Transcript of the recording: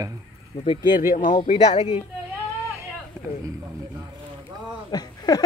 Berpikir dia mau tidak lagi.